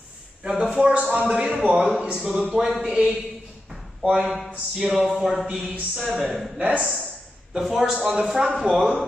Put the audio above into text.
We have the force on the rear wall is equal to 28.047 less the force on the front wall.